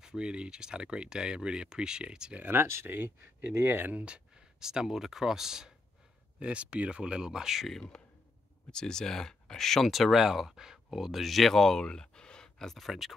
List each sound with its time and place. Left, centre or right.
0.0 s speech: right
2.5 s speech: right
3.9 s speech: right
4.6 s speech: centre
6.4 s speech: right; by 7.6 s centre
7.9 s a sound: centre
8.7 s speech: centre
11.8 s a sound: centre
12.7 s speech: centre